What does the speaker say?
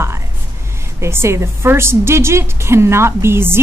They say the first digit cannot be